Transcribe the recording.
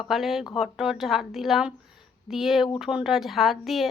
সকালে ঘরটর ঝাড় দিলাম, দিয়ে উঠোনটা ঝাড় দিয়ে।